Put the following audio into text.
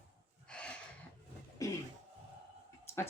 আচ্ছা।